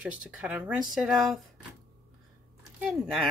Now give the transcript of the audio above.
Just to kind of rinse it off. And now.